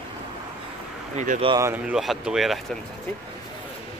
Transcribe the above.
يعني دابا نعمل واحد الدويره حتى من تحتي.